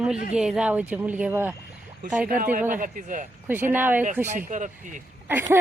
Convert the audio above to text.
मुलगी आहे, जावची मुलगी आहे बघा. काय करते बघा. तिचं. खुशी नाव आहे, खुशी. करत ती.